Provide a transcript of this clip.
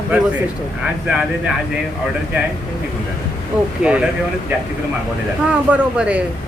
दिवस. आज आलेले, आज हे ऑर्डर जे आहे ते निघून जातात. ऑर्डर घेऊनच जास्ती करून मागवले जातात. हां, बरोबर आहे.